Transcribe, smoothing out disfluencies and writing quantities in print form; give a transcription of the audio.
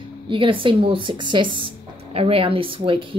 You're going to see more success around this week.